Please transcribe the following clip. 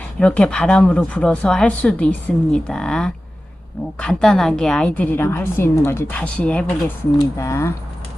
이렇게 바람으로 불어서 할 수도 있습니다. 간단하게 아이들이랑 할 수 있는 거지. 다시 해보겠습니다.